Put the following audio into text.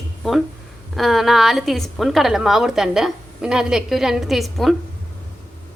4 teaspoon കടലമാവ് കൊടുത്തിട്ടുണ്ട്. പിന്നെ അതിലേക്ക് ഒരു 2 ടീസ്പൂൺ.